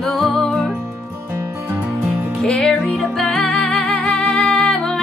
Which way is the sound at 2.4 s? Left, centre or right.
Centre.